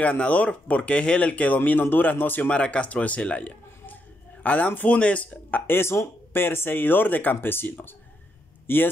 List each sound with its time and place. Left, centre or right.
0.0 s speech: left
1.3 s speech: left
2.5 s a man's voice: left
5.7 s speech: left